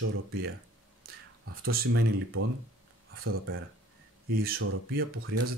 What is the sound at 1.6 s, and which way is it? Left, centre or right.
Speech, right.